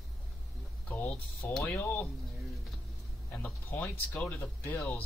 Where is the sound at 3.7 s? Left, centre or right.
Left.